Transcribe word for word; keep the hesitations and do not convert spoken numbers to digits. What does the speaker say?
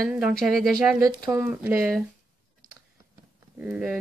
Donc j'avais déjà le tome, le, le